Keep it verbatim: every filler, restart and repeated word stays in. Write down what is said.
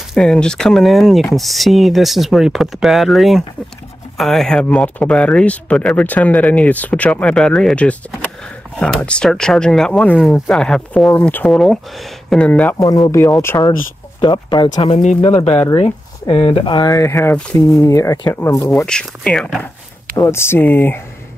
And just coming in, you can see this is where you put the battery. I have multiple batteries, but every time that I need to switch out my battery, I just uh, start charging that one. And I have four of them total, and then that one will be all charged up by the time I need another battery. And I have the, I can't remember which amp. Let's see.